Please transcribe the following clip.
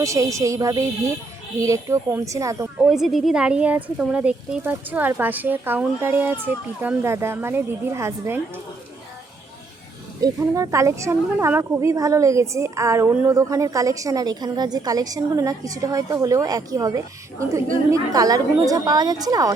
সেইভাবেই ভিড়, ভিড় একটুও কমছে না। তো ওই যে দিদি দাঁড়িয়ে আছে তোমরা দেখতেই পাচ্ছ, আর পাশে কাউন্টারে আছে প্রীতম দাদা, মানে দিদির হাজব্যান্ড। এখানকার কালেকশানগুলো না আমার খুবই ভালো লেগেছে। আর অন্য দোকানের কালেকশান আর এখানকার যে কালেকশানগুলো না কিছুটা হয়তো হলেও একই হবে, কিন্তু ইউনিক কালারগুলো যা পাওয়া যাচ্ছে না।